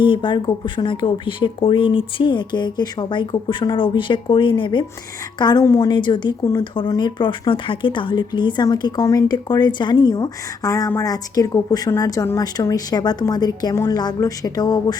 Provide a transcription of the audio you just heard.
এবার গোপুসোনাকে অভিষেক করিয়ে নিচ্ছি। একে একে সবাই গোপুসোনার অভিষেক করিয়ে নেবে। কারো মনে যদি কোনো ধরনের প্রশ্ন থাকে তাহলে প্লিজ আমাকে কমেন্ট করে জানিও। আর আমার আজকের গোপুসোনার জন্মাষ্টমীর সেবা তোমাদের কেমন লাগলো সেটাও অবশ্যই।